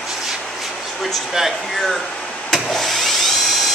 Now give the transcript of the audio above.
Switch is back here.